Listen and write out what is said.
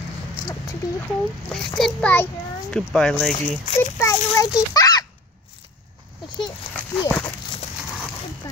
Want to be home. Goodbye. Goodbye, Leggy. Goodbye, Leggy. Ah! I can't see it. Goodbye.